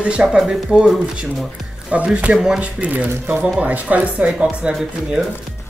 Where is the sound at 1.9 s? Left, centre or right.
Right.